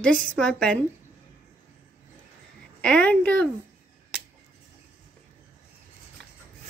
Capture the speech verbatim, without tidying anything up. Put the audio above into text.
This is my pen, and uh,